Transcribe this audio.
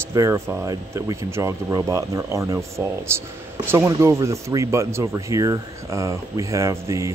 Verified that we can jog the robot and there are no faults. So I want to go over the three buttons over here. We have the